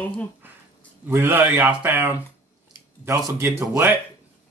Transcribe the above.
We love y'all, fam. Don't forget to what?